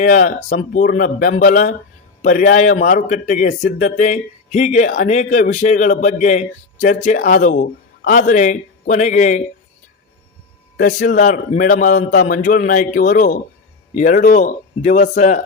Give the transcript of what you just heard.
ಸಂಪೂರ್ಣ ಬೆಂಬಲ, ಪರ್ಯಾಯ ಮಾರುಕಟ್ಟೆಗೆ ಸಿದ್ಧತೆ, ಹೀಗೆ ಅನೇಕ ವಿಷಯಗಳ ಬಗ್ಗೆ ಚರ್ಚೆ ಆದವು. ಆದರೆ ಕೊನೆಗೆ ತಹಶೀಲ್ದಾರ್ ಮೇಡಮ್ ಆದಂಥ ಮಂಜುಳಾ ನಾಯ್ಕಿಯವರು 2 ದಿವಸ.